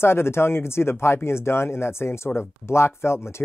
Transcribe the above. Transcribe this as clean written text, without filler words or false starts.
Side of the tongue, you can see the piping is done in that same sort of black felt material.